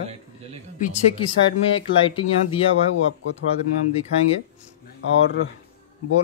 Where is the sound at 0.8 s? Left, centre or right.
Centre.